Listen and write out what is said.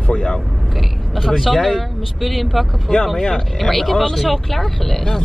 Voor jou. Oké, dan gaat Sander mijn spullen inpakken voor Ja, maar ik heb alles al klaargelegd. Ja,